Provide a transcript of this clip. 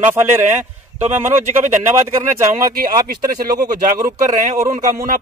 मुनाफा ले रहे हैं। तो मैं मनोज जी का भी धन्यवाद करना चाहूंगा कि आप इस तरह से लोगों को जागरूक कर रहे हैं और उनका मुनाफा।